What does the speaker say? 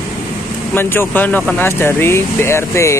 Mencoba noken as dari BRT.